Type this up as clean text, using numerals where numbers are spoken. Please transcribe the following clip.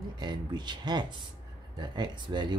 and which has the x value.